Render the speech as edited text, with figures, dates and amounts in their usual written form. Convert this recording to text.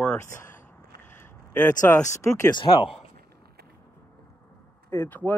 Worth. It's spooky as hell. It was.